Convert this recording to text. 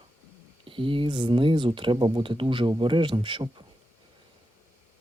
І знизу треба бути дуже обережним, щоб.